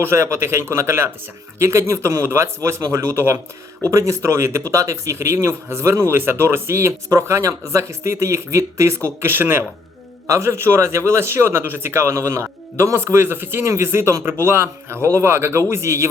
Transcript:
Продовжує потихеньку накалятися. Кілька днів тому, 28 лютого, у Придністров'ї депутати всіх рівнів звернулися до Росії з проханням захистити їх від тиску Кишинева. А вже вчора з'явилася ще одна дуже цікава новина. До Москви з офіційним візитом прибула голова Гагаузії.